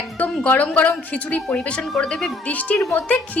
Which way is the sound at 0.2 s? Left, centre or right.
Centre.